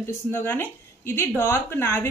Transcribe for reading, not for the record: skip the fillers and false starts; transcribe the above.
కనిపిస్తుందో కానీ ఇది డార్క్ నావీ.